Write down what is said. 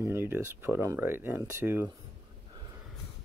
And you just put them right into